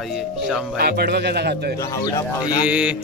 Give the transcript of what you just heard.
ये श्याम भाई. पापड बघ कसा खातोय. ये.